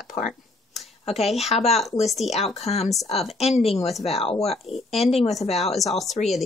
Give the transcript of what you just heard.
Part. Okay, how about list the outcomes of ending with vowel? Well, ending with a vowel is all three of